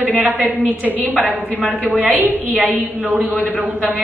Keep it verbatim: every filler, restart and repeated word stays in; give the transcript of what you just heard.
Tenía que hacer mi check-in para confirmar que voy a ir y ahí lo único que te preguntan